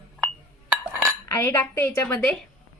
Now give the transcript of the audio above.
आणि टाकते याच्यामध्ये.